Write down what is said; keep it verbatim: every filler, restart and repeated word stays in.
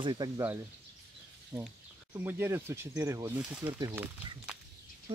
И так далее. О. Этому деревцу четыре года, ну, четвертый год пошел.